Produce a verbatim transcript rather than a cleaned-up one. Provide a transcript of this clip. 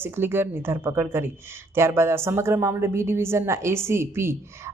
સિકલીગરની ધરપકડ કરી. ત્યારબાદ આ સમગ્ર મામલે બી ડિવિઝનના એસીપી.